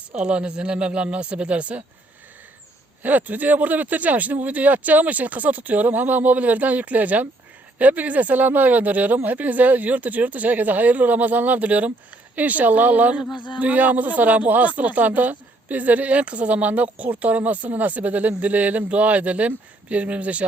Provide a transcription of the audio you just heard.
Allah'ın izniyle Mevlam nasip ederse. Evet, videoyu burada bitireceğim. Şimdi bu videoyu açacağım için kısa tutuyorum. Hemen mobil veriden yükleyeceğim. Hepinize selamlar gönderiyorum. Hepinize yurt içi yurt dışı herkese hayırlı Ramazanlar diliyorum. İnşallah Allah'ım dünyamızı saran bu hastalıktan da bizleri en kısa zamanda kurtarmasını nasip edelim, dileyelim, dua edelim. Birbirimize inşallah.